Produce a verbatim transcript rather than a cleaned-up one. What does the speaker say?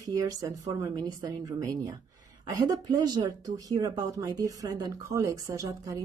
Years and former minister in Romania. I had the pleasure to hear about my dear friend and colleague Sajjad Karim.